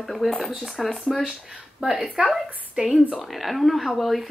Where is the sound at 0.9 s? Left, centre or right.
Centre.